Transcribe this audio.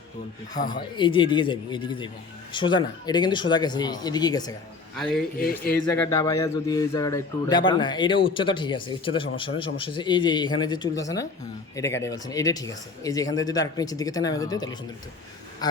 হ্যাঁ, এই যে এদিকে যাইবো, এদিকে যাইবো, সোজা না, এটা কিন্তু সোজা গেছে, এদিকে গেছে গা। আর এই জায়গা ডাবাইয়া যদি এই জায়গাটা একটু ডাবার না, এটা উচ্চতা ঠিক আছে, উচ্চতা সমস্যা নেই। সমস্যা হচ্ছে এই যে এখানে যে চুলটা আছে না, এটা কাটিয়ে ফেলছেন, এটা ঠিক আছে। এই যে এখান থেকে যদি আরেকটু নিচের দিকে নামে যেত তাহলে সুন্দর হতো। আর।